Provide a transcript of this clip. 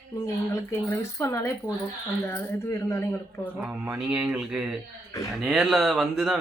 நீங்கள் எங்களை விஷ் பண்ணாலே போதும். அந்த இது இருந்தாலே எங்களுக்கு போதும். ஆமாம், நீங்கள் எங்களுக்கு நேரில் வந்து தான்.